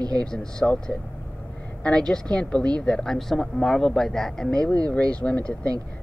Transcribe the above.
Behaves insulted. And I just can't believe that. I'm somewhat marveled by that. And maybe we've raised women to think